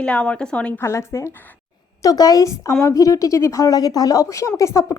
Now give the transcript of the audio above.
আমার কাছে অনেক ভালো লাগছে। তো গাইস, আমার ভিডিওটি যদি ভালো লাগে তাহলে অবশ্যই আমাকে সাপোর্ট।